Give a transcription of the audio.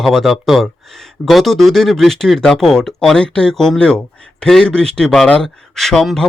আবহাওয়া দপ্তর। গত দুদিন বৃষ্টির দাপট অনেকটাই কমলেও ফের বৃষ্টি বাড়ার সম্ভাবনা।